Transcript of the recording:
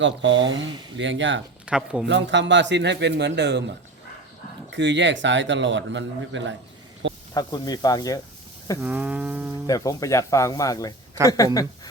ก็ผอมเลี้ยงยาก ครับผม ลองทำบาซินให้เป็นเหมือนเดิมอ่ะ คือแยกสายตลอดมันไม่เป็นไร ถ้าคุณมีฟางเยอะ อ๋อ แต่ผมประหยัดฟางมากเลย ครับผม